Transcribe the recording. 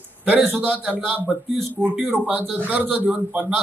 तरी सुद्धा त्यांना 32 कोटी रुपयाचं कर्ज देऊन 50.